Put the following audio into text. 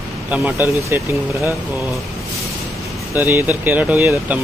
टमाटर भी सेटिंग हो रहा है। और सर इधर कैरेट हो गया, इधर टमाटर।